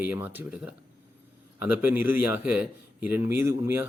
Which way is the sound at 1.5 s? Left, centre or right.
Left.